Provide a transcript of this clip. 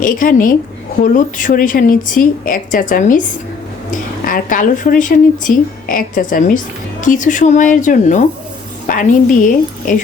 এখানে হলুদ সরিষা নিচ্ছি 1 চা চামচ আর কালো সরিষা নিচ্ছি 1 চা চামচ। কিছু সময়ের জন্য পানি দিয়ে এই